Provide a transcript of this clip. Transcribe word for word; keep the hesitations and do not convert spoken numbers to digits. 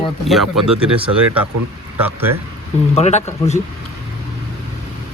या पद्धतीने सगळे टाकून टाकतोय. बटाटे टाक थोडीशी.